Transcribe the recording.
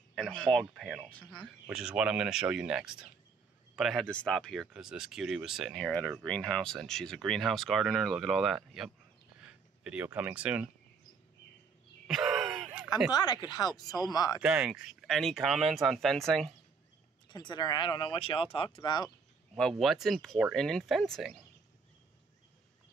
And hog panels, which is what I'm going to show you next. But I had to stop here because this cutie was sitting here at her greenhouse, and she's a greenhouse gardener. Look at all that. Yep. Video coming soon. I'm glad I could help so much. Thanks. Any comments on fencing? Considering I don't know what y'all talked about. Well, what's important in fencing?